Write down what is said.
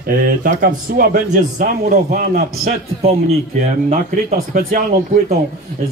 Ta kapsuła będzie zamurowana przed pomnikiem, nakryta specjalną płytą.